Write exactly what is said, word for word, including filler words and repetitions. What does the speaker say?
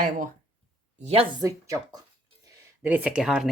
Язичок. Дивіться, який гарний.